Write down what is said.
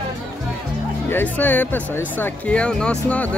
E é isso aí, pessoal. Isso aqui é o nosso Nordeste.